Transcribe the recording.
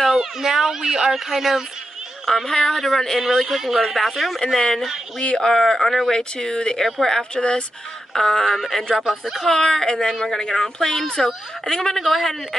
So now we are kind of, Hyro had to run in really quick and go to the bathroom, and then we are on our way to the airport after this, and drop off the car, and then we're gonna get on a plane. So I think I'm gonna go ahead and